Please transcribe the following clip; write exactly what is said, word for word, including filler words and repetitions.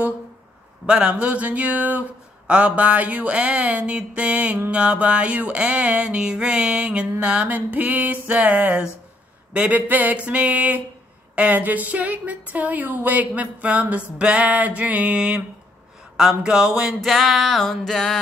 But I'm losing you. I'll buy you anything, I'll buy you any ring, and I'm in pieces. Baby, fix me, and just shake me till you wake me from this bad dream. I'm going down, down.